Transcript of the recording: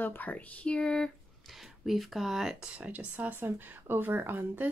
Part here. We've got, I just saw some over on this.